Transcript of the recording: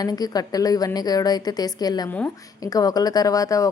కట్టెలు ఇవన్నీ కూడా అయితే తీసుకెళ్ళాము. ఇంకా ఒకళ్ళ తర్వాత.